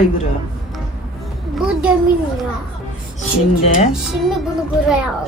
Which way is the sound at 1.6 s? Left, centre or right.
Centre.